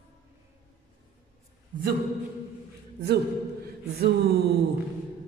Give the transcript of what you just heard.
Zoo, zoo, zoo.